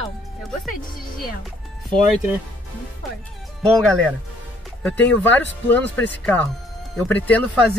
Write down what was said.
Eu gostei de dirigir ela. Forte, né? Muito forte. Bom, galera, eu tenho vários planos para esse carro. Eu pretendo fazer